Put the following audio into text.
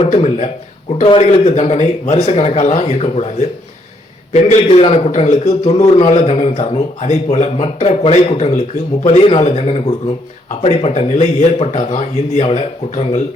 மட்டும் இல்லை, குற்றவாளிகளுக்கு தண்டனை வருஷ கணக்கெல்லாம் இருக்கக்கூடாது. பெண்களுக்கு எதிரான குற்றங்களுக்கு 90 நாள்ல தண்டனை தரணும். அதே போல மற்ற கொலை குற்றங்களுக்கு 30 நாள்ல தண்டனை கொடுக்கணும். அப்படிப்பட்ட நிலை ஏற்பட்டாதான் இந்தியாவில் குற்றங்கள்